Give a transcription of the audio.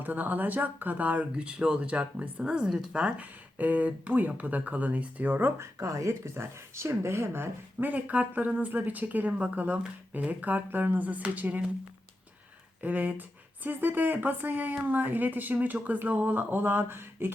Altına alacak kadar güçlü olacakmışsınız. Lütfen bu yapıda kalın istiyorum. Gayet güzel. Şimdi hemen melek kartlarınızla bir çekelim bakalım. Melek kartlarınızı seçelim. Evet. Sizde de basın yayınla iletişimi çok hızlı olan.